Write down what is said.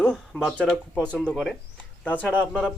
বাচ্চারা খুব পছন্দ করে। তাছাড়া আপনারা